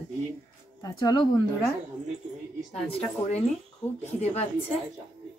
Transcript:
তা চলো বন্ধুরা, লাঞ্চটা করে নি, খুব খিদে পাচ্ছে।